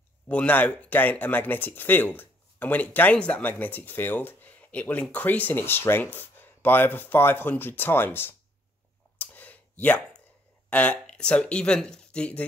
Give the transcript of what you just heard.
will now gain a magnetic field. And when it gains that magnetic field, it will increase in its strength by over 500 times. Yeah. So even the